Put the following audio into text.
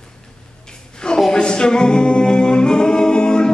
Oh, Mr. Moon, Moon.